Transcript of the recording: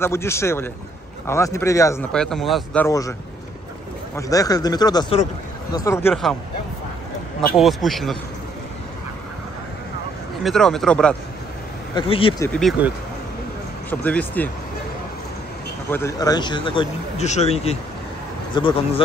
Будет дешевле. А у нас не привязано, поэтому у нас дороже. В общем, доехали до метро до 40 дирхам на полуспущенных. Метро, метро, брат. Как в Египте пибикают, чтобы довести. Какой-то райончик такой дешевенький. Забыл, как он называется.